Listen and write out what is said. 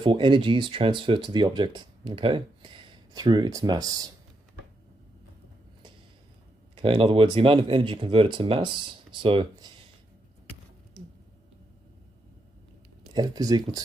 Energy is transferred to the object, okay, through its mass. Okay, in other words, the amount of energy converted to mass, so F is equal